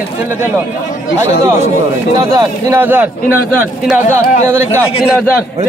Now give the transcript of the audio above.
3000 3000 3000 3000 3000 3000।